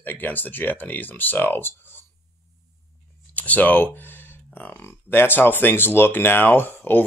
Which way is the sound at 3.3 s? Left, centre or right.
Left.